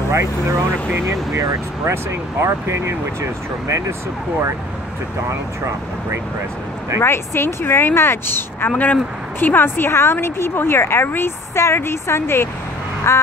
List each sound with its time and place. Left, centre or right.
0.1 s speech: right
2.4 s speech: right
7.0 s a woman's voice: left
8.6 s a woman's voice: left
13.0 s a sound: left